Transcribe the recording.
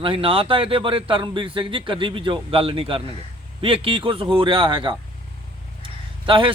نہیں نا تاں ایہدے بارے ترن ویر سنگھ جی کدی وی گل نہیں کرن گے وی ایہہ کی کجھ ہو رہیا ہیگا۔ تاں ایہہ۔